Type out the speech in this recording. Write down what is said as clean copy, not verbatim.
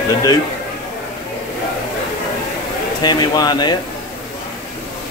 The Duke. Tammy Wynette.